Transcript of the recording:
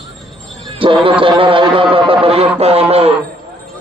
చెంగు చెన్నూరు ఐదో జత పరిగెత్తా ఉన్నాయి.